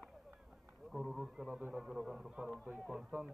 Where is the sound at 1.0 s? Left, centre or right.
Centre.